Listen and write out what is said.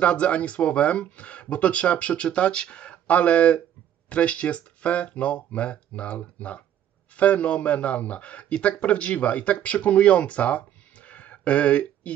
Zdradzę ani słowem, bo to trzeba przeczytać, ale treść jest fenomenalna. Fenomenalna. I tak prawdziwa, i tak przekonująca. I